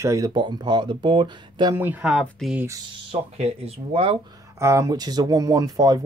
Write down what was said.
Show you the bottom part of the board. Then we have the socket as well, which is a 1151.